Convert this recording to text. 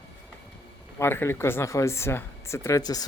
Мархалівка знаходиться, це третє.